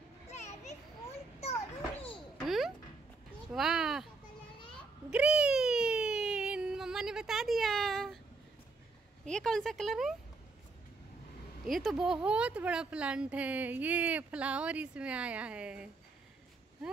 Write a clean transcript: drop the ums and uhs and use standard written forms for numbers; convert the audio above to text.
मैं भी फूल तोड़ूंगी। वाह, ग्रीन, मम्मा ने बता दिया। ये कौन सा कलर है? ये तो बहुत बड़ा प्लांट है, ये फ्लावर इसमें आया है।